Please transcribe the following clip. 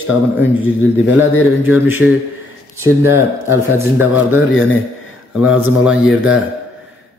Kitabın ön cildi belədir, ön görünüşü. İçində Əlfəcində vardır, yəni lazım olan yerdə.